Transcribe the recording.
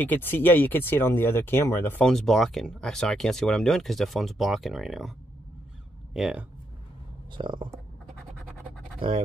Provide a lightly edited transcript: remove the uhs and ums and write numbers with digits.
You could see, yeah, you could see it on the other camera. The phone's blocking. I can't see what I'm doing because the phone's blocking right now. Yeah. So, all right.